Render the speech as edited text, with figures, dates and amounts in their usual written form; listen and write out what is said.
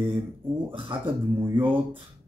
הוא אחת הדמויות.